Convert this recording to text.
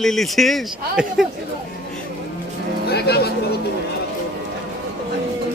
লিলিছিস।